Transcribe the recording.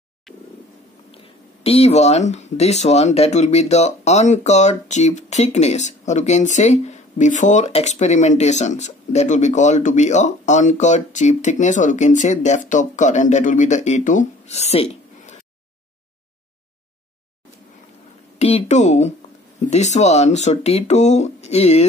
T1, this one, that will be the uncut chip thickness, or you can say before experimentations, that will be called to be a uncut chip thickness, or you can say depth of cut, and that will be the A to C. T2, this one, so T2 is